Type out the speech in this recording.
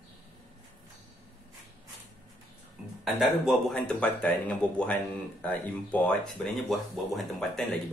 Antara buah-buahan tempatan dengan buah-buahan import, sebenarnya buah-buahan tempatan lagi.